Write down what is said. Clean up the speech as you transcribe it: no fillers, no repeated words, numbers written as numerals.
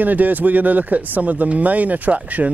Going to do is we're going to look at some of the main attractions.